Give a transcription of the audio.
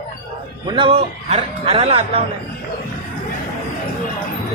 मुन्ना भाऊ, हाराला हात लावून.